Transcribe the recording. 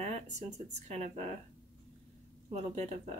That, since it's kind of a little bit of a